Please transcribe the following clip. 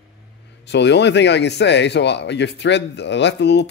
So the only thing I can say, so your thread, I left a little